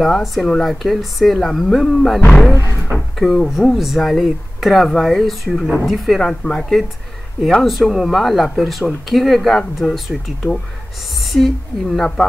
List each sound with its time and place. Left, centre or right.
0.0 s speech: centre
2.5 s a sound: left
3.2 s speech: centre
11.3 s a woman's voice: centre